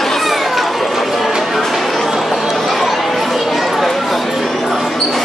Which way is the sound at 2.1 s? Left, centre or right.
Centre.